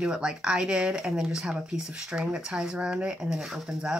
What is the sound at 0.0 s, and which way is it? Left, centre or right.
Speech, centre.